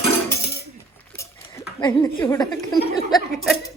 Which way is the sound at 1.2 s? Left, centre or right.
Centre.